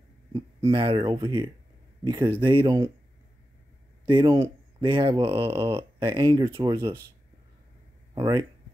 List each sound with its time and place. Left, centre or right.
0.7 s speech: centre
4.1 s speech: centre
8.1 s speech: centre